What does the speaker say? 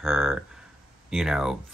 Her, you know,